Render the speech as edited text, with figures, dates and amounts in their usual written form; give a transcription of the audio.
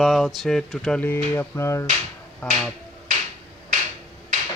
হচ্ছে টোটালি আপনার।